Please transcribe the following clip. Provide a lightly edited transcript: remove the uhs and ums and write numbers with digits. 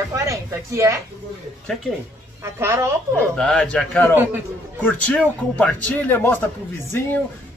40, que é? Que é quem? A Carol, pô. Verdade, a Carol. Curtiu? Compartilha, mostra pro vizinho.